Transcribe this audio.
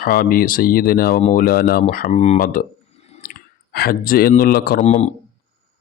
സയ്യിദന വമൗലാന മുഹമ്മദ്. ഹജ്ജ് എന്നുള്ള കർമ്മം.